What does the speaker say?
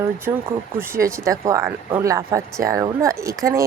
অর্জুন খুব খুশি হয়েছে, দেখো ও লাফাচ্ছে। আর ও না এখানে।